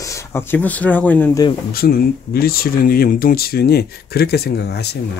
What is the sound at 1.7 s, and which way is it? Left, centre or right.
Speech, left.